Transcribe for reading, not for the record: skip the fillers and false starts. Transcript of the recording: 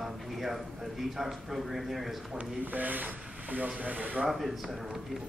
We have a detox program there, has 28 beds. We also have a drop-in center where people